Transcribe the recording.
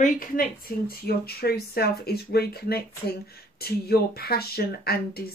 Reconnecting to your true self is reconnecting to your passion and desire.